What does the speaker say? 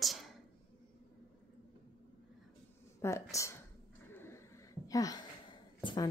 But yeah, it's fun.